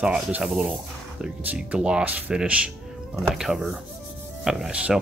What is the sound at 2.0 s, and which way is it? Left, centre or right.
Speech, right.